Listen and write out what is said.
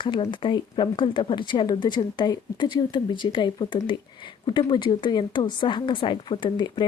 అందుతాయి. ప్రముఖులతో పరిచయాలు వృద్ధి చెందుతాయి. వృత్తి జీవితం బిజీగా అయిపోతుంది. కుటుంబ జీవితం ఎంతో ఉత్సాహంగా సాగిపోతుంది.